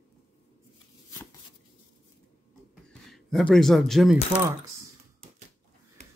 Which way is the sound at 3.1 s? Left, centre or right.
Centre.